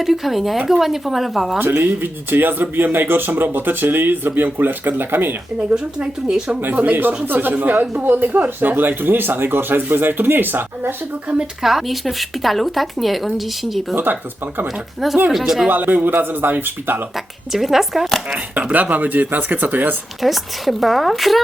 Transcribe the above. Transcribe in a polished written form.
Lepił kamienia, ja go ładnie pomalowałam. Czyli widzicie, ja zrobiłem najgorszą robotę, czyli zrobiłem kuleczkę dla kamienia. Najgorszą czy najtrudniejszą? Bo najgorszą to Najtrudniejszą, w sensie, no. zabrzmiało, jakby było najgorsze. No bo najtrudniejsza, najgorsza jest, bo jest najtrudniejsza. A naszego kamyczka mieliśmy w szpitalu, tak? Nie, on gdzieś indziej był. No tak, to jest pan Kamyczek. Tak. No to w każdym razie- Nie wiem, gdzie był, ale był razem z nami w szpitalu. Tak. 19. Dobra, mamy 19, co to jest? To jest chyba.